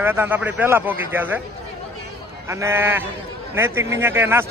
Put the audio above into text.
વેદાંત આપણી પહેલા પહોંચી ગયા છે અને નૈતિકની અહીંયા કઈ નાસ્તો.